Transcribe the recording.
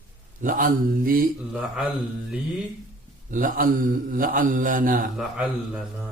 لعلي. لعلي. لعلنا. لعلنا.